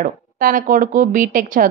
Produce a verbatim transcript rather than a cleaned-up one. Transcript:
తన కొడుకు బీటెక్ చదువు.